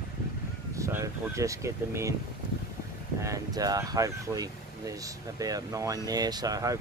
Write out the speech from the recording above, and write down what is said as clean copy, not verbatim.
So we'll just get them in, and hopefully there's about 9 there, so